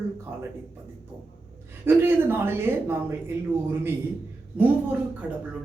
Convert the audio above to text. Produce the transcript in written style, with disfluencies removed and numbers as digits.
காலடி பதிப்போம். இன்றைய நாளிலே நாங்கள் எல்லோருமே மூவொரு கடவுளுடைய